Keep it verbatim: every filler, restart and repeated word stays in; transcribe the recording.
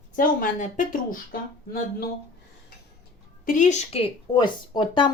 Це у мене петрушка на дно. Трішки ось, отам.